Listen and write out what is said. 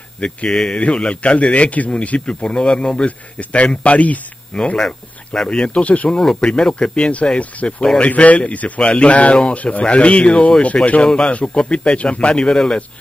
De que, digo, el alcalde de X municipio, por no dar nombres, está en París, ¿no? Claro, claro. Y entonces uno lo primero que piensa es que se fue a Eiffel y se fue al Lido. Claro, se fue al Lido y se echó su copita de champán y ver a las